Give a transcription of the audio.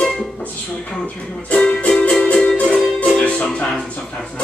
Is this really coming through here? What's happening? Just sometimes and sometimes not.